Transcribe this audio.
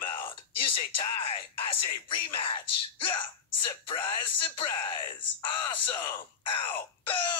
Out. You say tie, I say rematch. Yeah. Surprise, surprise. Awesome. Ow. Boom.